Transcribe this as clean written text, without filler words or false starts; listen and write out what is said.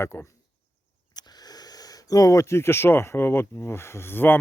Ну, от тільки що от, з вами.